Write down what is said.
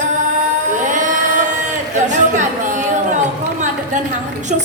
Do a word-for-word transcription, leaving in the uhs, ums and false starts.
เย้เดี๋ยวในโอกาสนี้เราก็มาเดินทางมาถึงช่วง